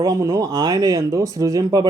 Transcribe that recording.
సర్వమును ఆయన యందు సృజింపబ.